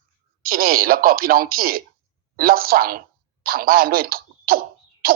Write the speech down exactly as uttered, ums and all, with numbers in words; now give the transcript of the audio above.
ที่นี่แล้วก็พี่น้องที่ รับฟังทางบ้านด้วยทุกทุกทุก